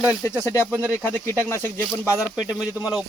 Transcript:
राहील. त्याच्यासाठी आपण जर एखादं कीटकनाशक जे पण बाजारपेठेमध्ये तुम्हाला.